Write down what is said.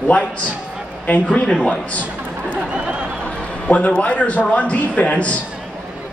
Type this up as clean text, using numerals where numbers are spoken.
White and green and whites. When the Riders are on defense,